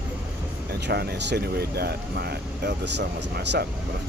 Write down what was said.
And trying to insinuate that my eldest son was my son. But of